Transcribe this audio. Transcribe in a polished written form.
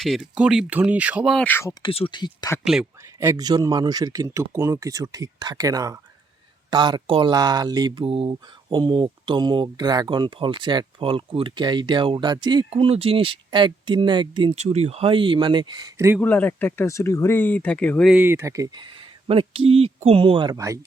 গরিব ধনী সবার সব কিছু ঠিক থাকলেও একজন মানুষের কিন্তু কোনো কিছু ঠিক থাকে না। তার কলা, লেবু, অমুক তমুক, ড্রাগন ফল, চ্যাট ফল, কুরকা, ইডা ওডা যে কোনো জিনিস একদিন না একদিন চুরি হয়ই। মানে রেগুলার একটা একটা চুরি হয়েই থাকে, হয়েই থাকে। মানে কি কুমো আর ভাই।